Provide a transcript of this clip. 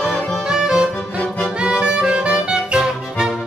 (no speech)